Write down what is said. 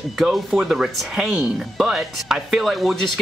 go for the retain, but I feel like we'll just